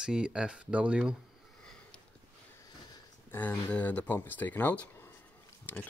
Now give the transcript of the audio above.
CFW, and the pump is taken out. It